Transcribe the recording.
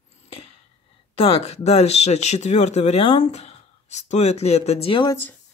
Так, дальше четвертый вариант. Стоит ли это делать?